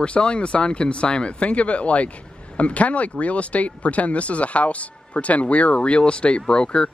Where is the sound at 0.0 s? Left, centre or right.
Left.